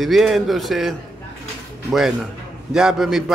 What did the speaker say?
Sirviéndose. Bueno, ya pues mi.